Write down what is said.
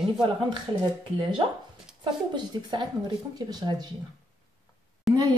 يعني voilà غندخلها للثلاجه صافي، باش ديك الساعات نوريكم كيفاش غتجينا. هنايا.